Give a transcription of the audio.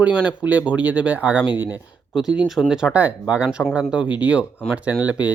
পরিমাণে ফুলে ভরিয়ে দেবে আগামী দিনে। প্রতিদিন সন্ধ্যে 6টায় বাগান সংক্রান্ত ভিডিও আমার চ্যানেলে পেয়ে।